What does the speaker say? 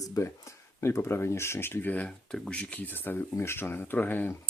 No i po prawej nieszczęśliwie te guziki zostały umieszczone. No trochę.